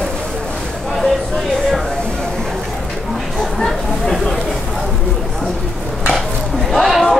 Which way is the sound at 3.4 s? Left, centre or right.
Centre.